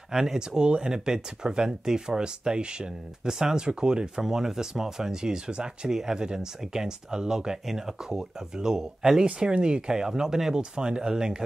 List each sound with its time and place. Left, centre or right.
0.1 s speech: centre